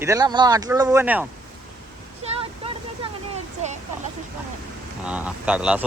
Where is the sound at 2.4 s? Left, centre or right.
Centre.